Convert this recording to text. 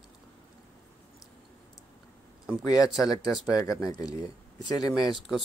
हमको ये अच्छा लगता है स्प्रे करने के लिए, इसीलिए मैं इसको।